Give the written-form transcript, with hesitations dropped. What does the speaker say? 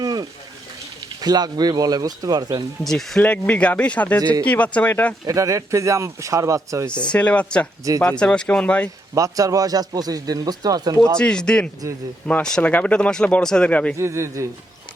ফ্লেকভি বলে, বুঝতে পারছেন? জি, ফ্লেকভি গাবি, সাথে হচ্ছে কি বাচ্চা ভাই এটা? এটা রেড ফ্রিজিয়ান ষাঁড় বাচ্চা হয়েছে। ছেলে বাচ্চা। জি। বাচ্চার বয়স কেমন ভাই? বাচ্চার বয়স আজ 25 দিন, বুঝতে পারছেন? 25 দিন। জি জি। মাশাআল্লাহ, গাবিটা তো মাশাআল্লাহ বড় সাইজের গাবি। জি জি জি।